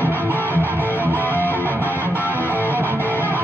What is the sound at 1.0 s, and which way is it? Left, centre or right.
Music, right.